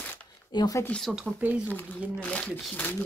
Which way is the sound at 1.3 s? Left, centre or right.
Centre.